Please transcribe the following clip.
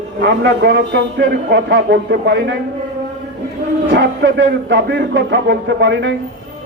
আমরা গণতন্ত্রের কথা বলতে পারি নাই, ছাত্রদের দাবির কথা বলতে পারি নাই।